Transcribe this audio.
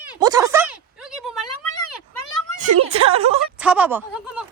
뭐 잡았어? 여기 뭐 말랑말랑해. 말랑말랑해. 진짜로? 잡아봐. 잠깐만.